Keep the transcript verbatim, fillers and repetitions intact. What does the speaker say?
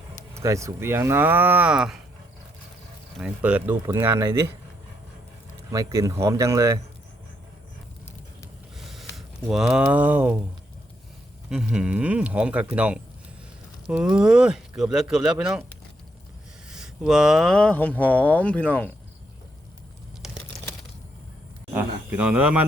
ไก่สุกหรือยังเนาะ ไหนเปิดดูผลงานหน่อยดิ ทำไมกลิ่นหอมจังเลย ว้าว อือหือหอมครับพี่น้อง เฮ้ยเกือบแล้วเกือบแล้วพี่น้อง ว้าหอมหอมพี่น้อง อ่ะพี่น้องเด้อมา